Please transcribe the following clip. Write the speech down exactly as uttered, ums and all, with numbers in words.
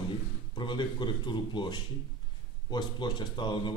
Провели коректуру площі. Ось площа стала нова.